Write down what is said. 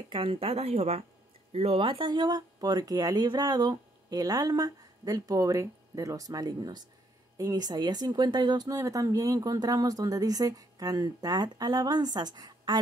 Cantad a Jehová, load a Jehová, porque ha librado el alma del pobre de los malignos. En Isaías 52:9 también encontramos donde dice: cantad alabanzas.